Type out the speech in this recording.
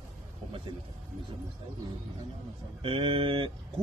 Former Senator Mr. Musa.